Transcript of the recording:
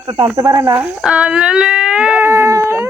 টানতে পারে না। আল্লাহ।